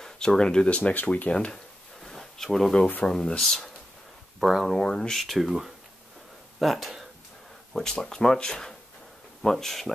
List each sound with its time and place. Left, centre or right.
0.0 s speech: centre
2.0 s a sound: centre
3.1 s speech: centre
4.4 s speech: centre
4.7 s speech: centre
5.2 s speech: centre